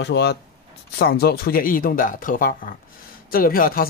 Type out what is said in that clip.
说上周出现异动的特发啊，这个票它是。